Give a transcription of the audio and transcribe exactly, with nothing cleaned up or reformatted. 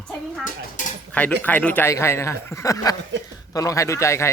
ใช่ไหมคะ ใครดูใครดูใจใครนะฮะ ตกลงใครดูใจใคร